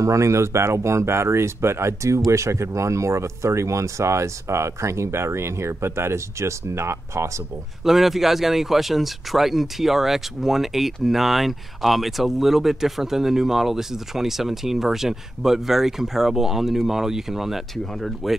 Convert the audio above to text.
I'm running those Battleborn batteries, but I do wish I could run more of a 31 size cranking battery in here, but that is just not possible. Let me know if you guys got any questions. Triton TRX 189. It's a little bit different than the new model. This is the 2017 version, but very comparable on the new model. You can run that 200, which